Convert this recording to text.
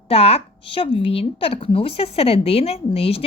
Так, щоб він торкнувся середини нижньої.